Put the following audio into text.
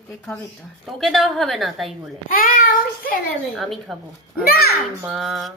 খাবে তো। তোকে দেওয়া হবে না তাই বলে। হ্যাঁ, অবশ্যই দেবে। আমি খাবো। আমি, মা।